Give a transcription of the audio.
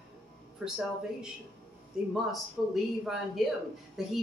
for salvation. They must believe on him, that he